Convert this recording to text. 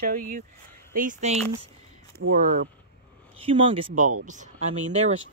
Show you, these things were humongous bulbs. I mean, there was